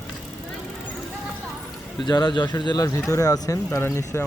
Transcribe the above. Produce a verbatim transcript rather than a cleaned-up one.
তো যারা যশোর জেলার ভিতরে আছেন তারা নিশ্চয়ই।